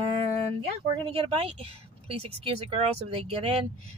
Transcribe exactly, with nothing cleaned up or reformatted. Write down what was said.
And yeah, we're gonna get a bite. Please excuse the girls if they get in.